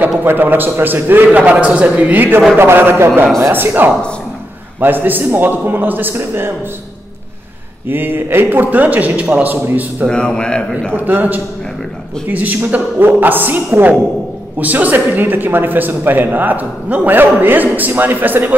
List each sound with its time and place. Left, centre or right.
0.2 s a man's voice: right
7.9 s a man's voice: right
10.0 s a man's voice: centre
10.9 s a man's voice: right